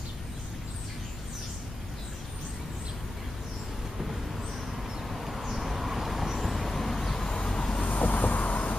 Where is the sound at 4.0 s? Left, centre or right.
Centre; by 7.9 s left.